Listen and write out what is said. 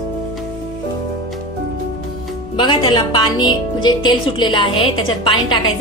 बघा त्याला पाणी म्हणजे तेल सुटलेलं आहे, त्याच्यात पाणी टाकायचं.